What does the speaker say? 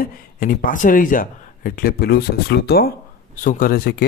એની પાસે લઈ જા. એટલે પેલું સસલું તો શું કરે છે કે